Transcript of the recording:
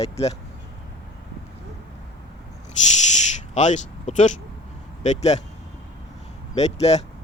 Bekle. Şşş, hayır. Otur. Bekle. Bekle.